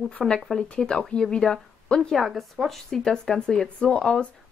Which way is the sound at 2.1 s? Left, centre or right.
Centre.